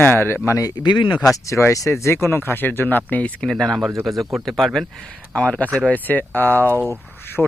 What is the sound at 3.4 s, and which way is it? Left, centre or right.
Speech, centre.